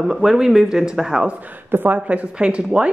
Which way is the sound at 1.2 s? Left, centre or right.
Right.